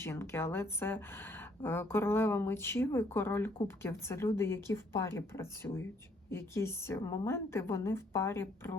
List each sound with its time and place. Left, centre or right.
0.0 s a woman's voice: centre